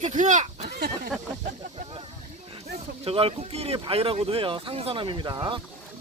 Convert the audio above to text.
이렇게 크냐? 저걸 코끼리 바위라고도 해요. 상선암입니다.